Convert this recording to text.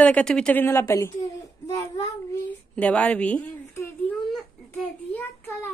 ¿De qué estuviste viendo la peli? De Barbie. De Barbie. Te di hasta la